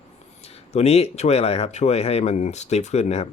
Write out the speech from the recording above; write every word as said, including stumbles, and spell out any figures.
ตัวนี้ช่วยอะไรครับ ช่วยให้มัน stiff ขึ้นนะครับ